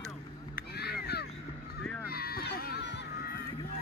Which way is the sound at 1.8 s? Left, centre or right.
Left.